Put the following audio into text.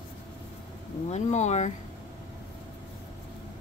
One more.